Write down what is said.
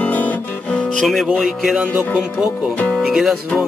Yo me voy quedando con poco y quedas vos.